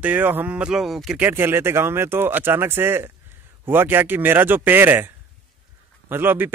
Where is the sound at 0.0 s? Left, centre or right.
Right.